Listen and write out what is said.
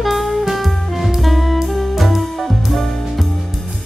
(no speech)